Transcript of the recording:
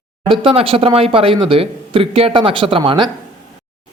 അടുത്ത നക്ഷത്രമായി പറയുന്നത് തൃക്കേട്ട നക്ഷത്രമാണ്.